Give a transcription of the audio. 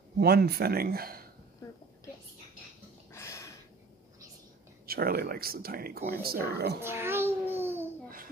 One pfennig. Charlie likes the tiny coins. There you go. Tiny.